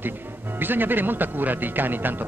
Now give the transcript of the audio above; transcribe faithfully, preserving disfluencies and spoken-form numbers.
Bisogna avere molta cura dei cani tanto.